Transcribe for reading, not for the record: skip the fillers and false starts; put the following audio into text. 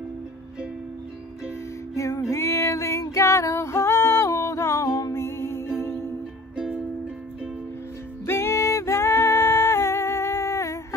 You really got a hold on me, baby.